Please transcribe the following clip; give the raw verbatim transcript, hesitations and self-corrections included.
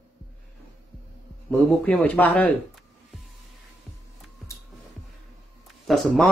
មើលមុខខ្ញុំឲ្យច្បាស់ទៅតែសមោ។